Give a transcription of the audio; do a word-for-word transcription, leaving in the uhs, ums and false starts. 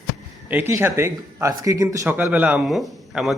একই সাথে আজকে কিন্তু সকালবেলা আম্মু আমার।